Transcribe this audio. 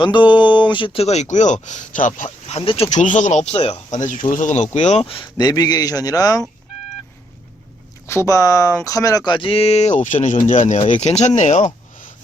전동 시트가 있고요. 자, 반대쪽 조수석은 없어요. 반대쪽 조수석은 없고요. 내비게이션이랑 후방 카메라까지 옵션이 존재하네요. 예, 괜찮네요.